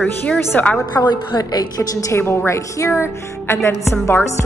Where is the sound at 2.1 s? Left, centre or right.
Left.